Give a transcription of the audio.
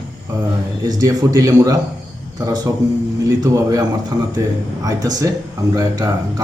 এসডিএফও তেলিয়ামুড়া, তারা সব মিলিতভাবে আমার থানাতে আইতাছে। আমরা একটা।